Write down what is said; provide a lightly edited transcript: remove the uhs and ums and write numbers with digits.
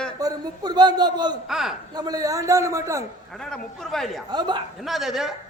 ஒரு 30 ரூபாய் இருந்தா போதும். நம்மளை ஏண்டான்னு மாட்டாங்க. அடாடா, 30 ரூபாய் இல்லையா? ஆமா. என்னது அது?